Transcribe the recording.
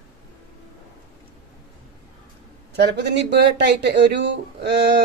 ചിലപ്പോൾ ഇത് nib tight ഒരു.